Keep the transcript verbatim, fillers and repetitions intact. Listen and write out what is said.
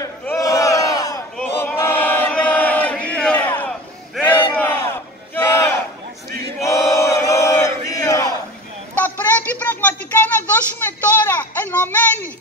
Τώρα το Παναγία, τέρμα πια στην κοροϊδία. Θα πρέπει πραγματικά να δώσουμε τώρα, ενωμένοι.